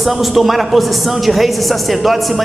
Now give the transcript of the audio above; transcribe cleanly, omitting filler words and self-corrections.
Possamos tomar a posição de reis e sacerdotes e